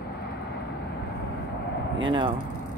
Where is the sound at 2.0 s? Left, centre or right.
Centre.